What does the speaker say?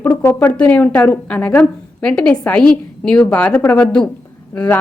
ఎప్పుడు కోప్పడుతూనే ఉంటారు అనగా వెంటనే సాయి, నీవు బాధపడవద్దు.